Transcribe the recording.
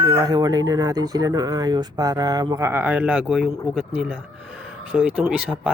Hiwa-hiwalay na natin sila ng ayos para makaalagwa yung ugat nila. So itong isa pa.